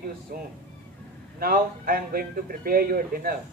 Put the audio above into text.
You soon. Now I am going to prepare your dinner.